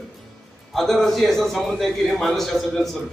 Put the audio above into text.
आजाराशी ऐसा संबंध आहे की हे मानसशास्त्रज्ञ.